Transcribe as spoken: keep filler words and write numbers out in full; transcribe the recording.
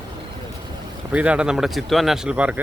അപ്പോൾ ഇതാണ് നമ്മുടെ ചിത്വാൻ നാഷണൽ പാർക്ക്.